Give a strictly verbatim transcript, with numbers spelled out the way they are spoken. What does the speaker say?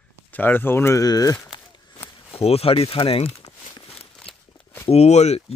자, 그래서 오늘 고사리 산행 오월.